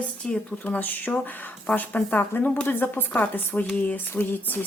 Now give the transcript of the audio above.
Тут у нас що? Паж Пентакли. Ну, будуть запускати свої.